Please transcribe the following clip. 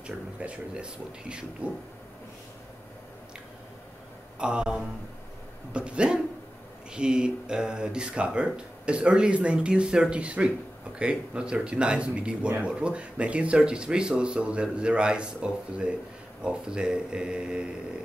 German patriot, that's what he should do. But then he discovered, as early as 1933, okay, not 39, so beginning World War II, 1933, so the rise of the